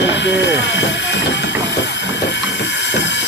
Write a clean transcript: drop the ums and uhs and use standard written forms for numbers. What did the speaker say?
Okay.